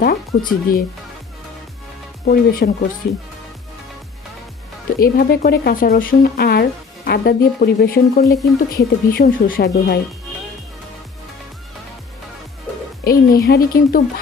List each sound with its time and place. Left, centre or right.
0.0 s speech: left
2.2 s speech: left
4.9 s speech: left
13.0 s speech: left